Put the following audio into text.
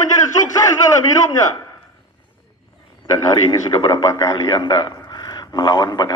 Menjadi sukses dalam hidupnya. Dan hari ini sudah berapa kali Anda melawan pada